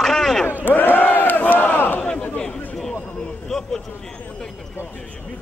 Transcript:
Україні!